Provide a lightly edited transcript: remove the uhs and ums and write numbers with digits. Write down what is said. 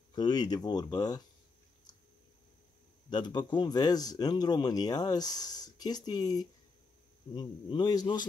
Că îi de vorbă, dar după cum vezi, în România sunt chestii nu sunt.